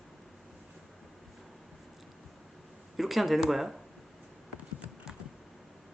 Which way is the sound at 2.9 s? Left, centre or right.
Centre.